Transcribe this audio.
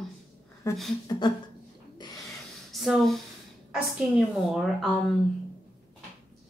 So, asking you more,